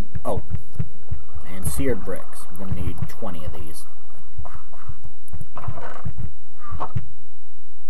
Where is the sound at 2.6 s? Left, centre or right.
Centre.